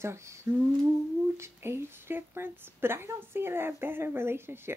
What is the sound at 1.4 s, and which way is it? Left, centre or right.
A woman's voice, right.